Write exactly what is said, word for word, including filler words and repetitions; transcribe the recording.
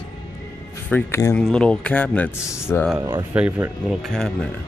Freaking little cabinets, uh, our favorite little cabinet.